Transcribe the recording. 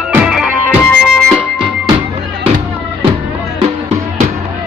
(no speech)